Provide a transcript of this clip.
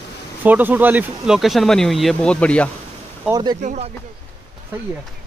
Photoshoot वाली location बनी हुई है, बहुत बढ़िया। और देखते हैं थोड़ा आगे, सही है।